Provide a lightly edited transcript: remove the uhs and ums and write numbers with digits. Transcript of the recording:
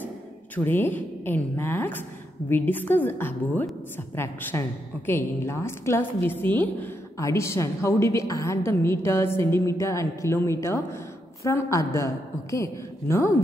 Today in Maths we discuss about subtraction. Okay, in last class we seen addition. How do we add the meter, centimeter and kilometer from other? Okay, now.